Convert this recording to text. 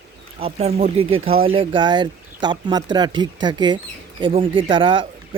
আপনার মুরগিকে খাওয়ালে গায়ের তাপমাত্রা ঠিক থাকে এবং কি তারা।